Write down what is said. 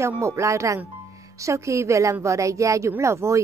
Trong một live rằng, sau khi về làm vợ đại gia Dũng Lò Vôi,